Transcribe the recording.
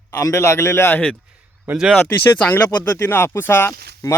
आंबे लागलेले आहेत. म्हणजे अतिशय चांगल्या पद्धतीनं हापूस हा.